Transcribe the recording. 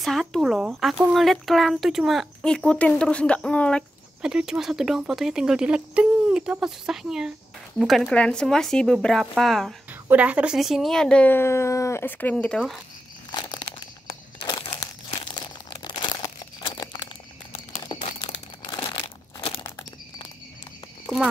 Satu loh. Aku ngeliat kalian tuh cuma ngikutin terus nggak nge-like. Padahal cuma satu doang fotonya tinggal di like, deng, gitu apa susahnya. Bukan kalian semua sih, beberapa. Udah, terus di sini ada es krim gitu. Aku